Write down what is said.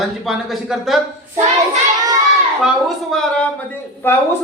झाडांची पानं कशी करतात? पाऊस वारा मध्ये पाऊस.